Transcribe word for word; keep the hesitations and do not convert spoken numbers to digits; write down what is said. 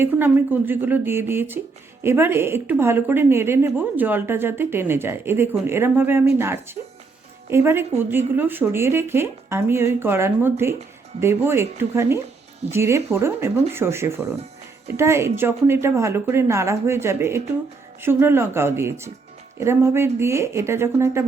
দেখুন, আমি কুঁদরিগুলো দিয়ে দিয়েছি। এবারে একটু ভালো করে নেড়ে নেব, জলটা যাতে টেনে যায়। এ দেখুন, এরমভাবে আমি নাড়ছি। এবারে কুঁদরিগুলো সরিয়ে রেখে আমি ওই কড়ার মধ্যেই দেব একটুখানি জিরে ফোড়ন এবং সর্ষে ফোড়ন। এটা যখন এটা ভালো করে নাড়া হয়ে যাবে, একটু শুকনো লঙ্কাও দিয়েছি। এরমভাবে দিয়ে এটা যখন একটা